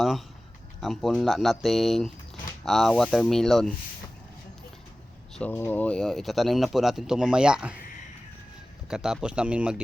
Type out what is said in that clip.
Ang punla nating watermelon. So itatanim na po natin ito mamaya. Pagkatapos namin mag